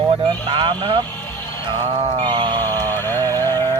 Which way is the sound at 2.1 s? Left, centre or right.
Right.